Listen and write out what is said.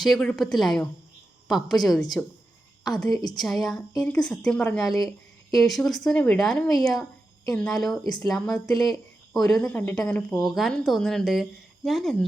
ആശയക്കുഴപ്പത്തിലായോ? പപ്പ ചോദിച്ചു. അത് ഇച്ചായ, എനിക്ക് സത്യം പറഞ്ഞാൽ യേശുക്രിസ്തുവിനെ വിടാനും വയ്യ, എന്നാലോ ഇസ്ലാം മതത്തിലെ ഓരോന്ന് കണ്ടിട്ട് അങ്ങനെ പോകാനും തോന്നുന്നുണ്ട്. ഞാൻ.